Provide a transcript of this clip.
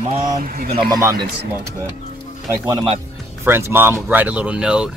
Mom, even though my mom didn't smoke, but like one of my friend's mom would write a little note.